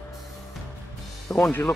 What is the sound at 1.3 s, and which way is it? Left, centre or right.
Speech, left.